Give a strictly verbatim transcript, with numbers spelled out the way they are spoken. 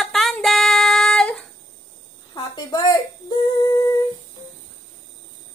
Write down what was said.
Candle! Happy birthday!